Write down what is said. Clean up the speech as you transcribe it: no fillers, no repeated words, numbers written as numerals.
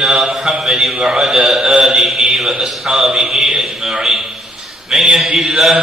Muhammed ve ala alihi ve ashabihi ecma'in. Men yehdillahu.